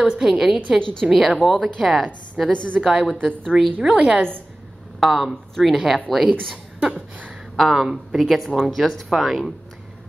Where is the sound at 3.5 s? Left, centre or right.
Centre.